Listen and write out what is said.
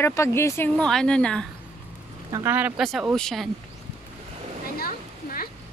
Pero paggising mo, ano na? Nakaharap ka sa ocean. Ano, Ma?